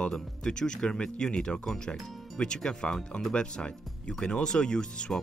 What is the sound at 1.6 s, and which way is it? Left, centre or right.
Speech, centre.